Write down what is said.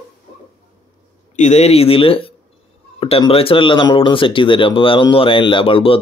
ഇതേ രീതിയിൽ ടെമ്പറേച്ചറെല്ലാം നമ്മളിവിടെ നിന്ന് സെറ്റ് ചെയ്ത് തരും. അപ്പോൾ വേറെ ഒന്നും അറിയാനില്ല. ബൾബ്.